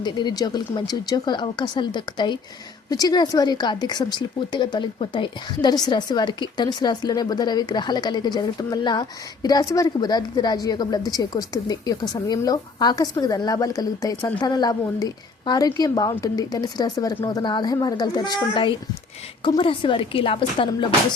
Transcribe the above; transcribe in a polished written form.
నిరుద్యోగులకు మంచి ఉద్యోగాల అవకాశాలు దక్కుతాయి. వృశ్చిక రాశి వారి యొక్క ఆర్థిక సమస్యలు పూర్తిగా తొలగిపోతాయి. ధనుసు రాశి వారికి ధనుసు రాశిలోనే బుధ రవి గ్రహాల కలయిక జరగటం వల్ల ఈ రాశి వారికి బుధాదిత్య రాజయోగం లబ్ధి చేకూరుస్తుంది. ఈ యొక్క సమయంలో ఆకస్మిక ధనలాభాలు కలుగుతాయి. సంతాన లాభం ఉంది. ఆరోగ్యం బాగుంటుంది. ధనుసు రాశి వారికి నూతన ఆదాయ మార్గాలు తెరుచుకుంటాయి. కుంభరాశి వారికి లాభస్థానంలో బుధ.